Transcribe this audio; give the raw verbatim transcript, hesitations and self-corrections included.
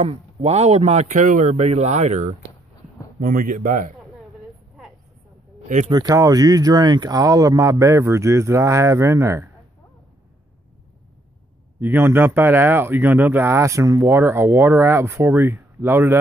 Why would my cooler be lighter when we get back? I don't know, but it's attached to something. It's because you drink all of my beverages that I have in there. You gonna dump that out? You gonna dump the ice and water or water out before we load it up?